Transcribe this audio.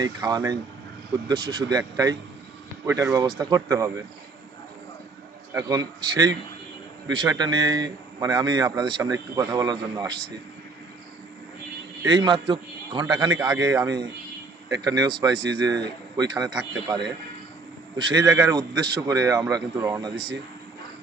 খাওয়া নেই, উদ্দেশ্য শুধু একটাই, ওইটার ব্যবস্থা করতে হবে। এখন সেই বিষয়টা নিয়েই মানে আমি আপনাদের সামনে একটু কথা বলার জন্য আসছি। এই মাত্র ঘন্টাখানেক আগে আমি একটা নিউজ পাইছি যে ওইখানে থাকতে পারে। তো সেই জায়গার উদ্দেশ্য করে আমরা কিন্তু রওনা দিছি।